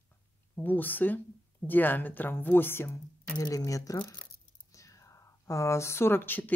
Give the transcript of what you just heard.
Бусы диаметром 8 миллиметров, 44.